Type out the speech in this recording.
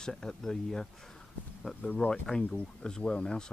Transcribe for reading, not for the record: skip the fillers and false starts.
Set at the right angle as well now, so.